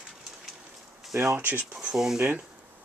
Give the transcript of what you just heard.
The arches formed in.